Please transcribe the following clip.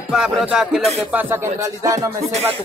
Pa, broda, que lo que pasa que en realidad no me ceba tu.